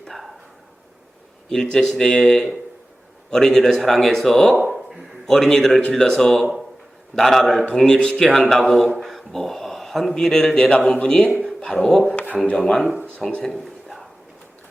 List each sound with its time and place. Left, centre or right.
0.1 s a sound: centre
1.5 s a man's voice: centre
7.6 s speech: centre
8.2 s speech: centre
12.0 s speech: left
13.5 s a sound: centre